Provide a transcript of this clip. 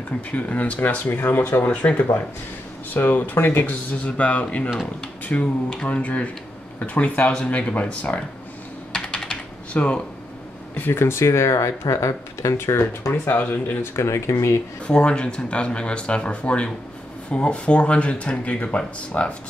Compute, and then it's going to ask me how much I want to shrink it by. So 20 gigs is about, 200 or 20,000 megabytes, sorry. So if you can see there, I enter 20,000 and it's going to give me 410,000 megabytes left, or 410 gigabytes left.